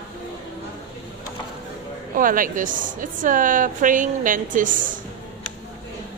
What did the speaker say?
Oh, I like this. It's a praying mantis.